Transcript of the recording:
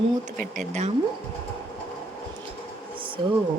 మూత పెట్టేద్దాము. సో.